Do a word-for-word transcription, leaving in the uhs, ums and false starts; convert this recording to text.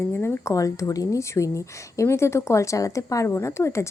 জন্য আমি কল ধরিনি, ছুঁইনি। এমনিতে তো কল চালাতে পারবো না, তো এটা।